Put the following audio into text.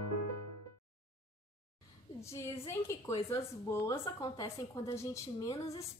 Dizem que coisas boas acontecem quando a gente menos espera.